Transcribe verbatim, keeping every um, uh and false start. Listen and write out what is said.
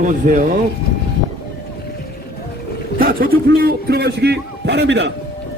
잡아주세요. 자, 저쪽 풀로 들어가시기 바랍니다.